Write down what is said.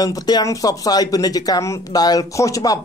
និងផ្ទាំងផ្សព្វផ្សាយពាណិជ្ជកម្មដែលខុសច្បាប់។